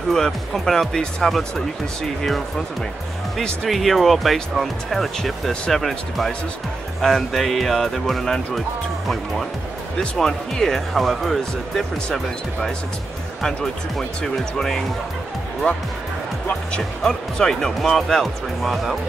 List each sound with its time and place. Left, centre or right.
0.1 s speech: centre
3.6 s speech: centre
9.9 s speech: centre
13.4 s speech: centre
15.7 s speech: centre